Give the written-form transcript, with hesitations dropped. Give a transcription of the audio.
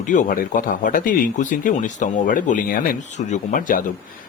ওভারের কথা। হঠাৎই রিঙ্কু সিংকে 19তম ওভারে বোলিংয়ে আনেন সূর্যকুমার যাদব।